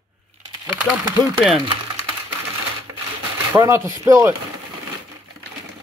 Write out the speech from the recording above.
Let's dump the poop in. Try not to spill it.